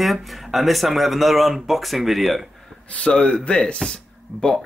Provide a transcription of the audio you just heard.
Here, and this time we have another unboxing video. So this box